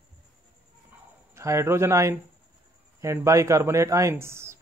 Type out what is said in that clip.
Hydrogen ion and bicarbonate ions.